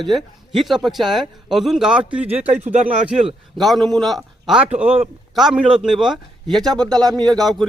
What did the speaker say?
पाहिजे, हीच अपेक्षा आहे. अजून गावातली जे काही सुधारणा असेल, गाव नमुना 8 अ का मिळत नाही बा, याच्याबद्दल आम्ही हे गावकरी.